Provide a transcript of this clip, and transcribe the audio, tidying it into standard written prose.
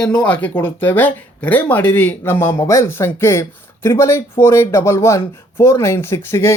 ಹಾಕಿಕೊಡುತ್ತೇವೆ. ಕರೆ ಮಾಡಿರಿ. ನಮ್ಮ ಮೊಬೈಲ್ ಸಂಖ್ಯೆ 8884811496ಗೆ.